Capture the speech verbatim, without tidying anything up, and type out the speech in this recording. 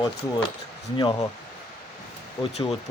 Оцю от з нього, оцю от.